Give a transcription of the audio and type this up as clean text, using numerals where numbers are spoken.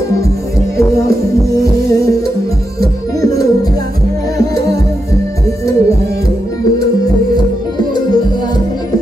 เอื้อมมือ ลูกหลาน เอื้อมมือ ลูกหลาน